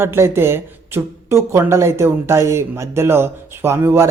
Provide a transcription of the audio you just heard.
అట్లయితే చుట్టూ కొండలైతే ఉంటాయి. మధ్యలో స్వామివారి.